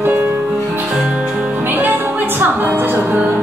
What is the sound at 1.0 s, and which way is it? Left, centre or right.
Music, centre.